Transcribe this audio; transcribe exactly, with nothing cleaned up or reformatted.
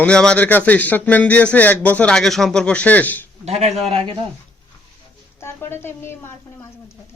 উনি আমাদের কাছে স্টেটমেন্ট দিয়েছে এক বছর আগে সম্পর্ক শেষ। ঢাকায় যাওয়ার আগে না। তারপরে তো এমনি মার ফোনে মাঝে মধ্যে কথা।